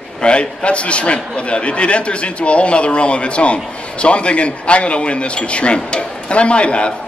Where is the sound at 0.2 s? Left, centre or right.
Left.